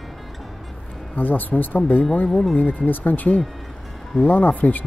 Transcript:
As ações também vão evoluindo aqui nesse cantinho. Lá na frente.